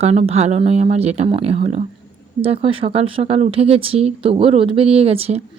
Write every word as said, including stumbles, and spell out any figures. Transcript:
কারণ ভালো নয় আমার যেটা মনে হলো। দেখো সকাল সকাল উঠে গেছি, তবুও রোদ বেরিয়ে গেছে।